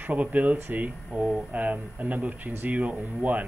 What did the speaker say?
Probability, or a number between 0 and 1.